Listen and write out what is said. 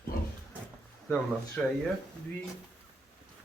Це у нас ще є дві.